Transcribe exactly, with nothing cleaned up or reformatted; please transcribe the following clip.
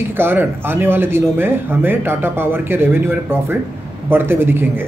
के कारण आने वाले दिनों में हमें टाटा पावर के revenue and profit बढ़ते हुए दिखेंगे।